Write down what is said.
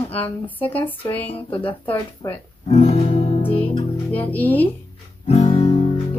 And second string to the third fret. D, then E.